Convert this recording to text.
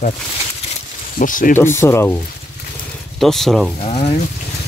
بص إيه تقصر أو تقصر أو. أيوه.